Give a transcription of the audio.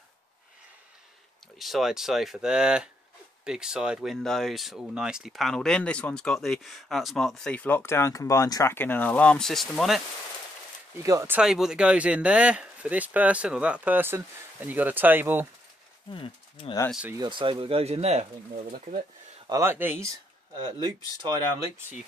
Got your side sofa there, big side windows, all nicely panelled in. This one's got the Outsmart the Thief lockdown combined tracking and alarm system on it. You got a table that goes in there for this person or that person, and you got a table. So you got a table that goes in there. I think by the look of it. I like these loops, tie down loops, so you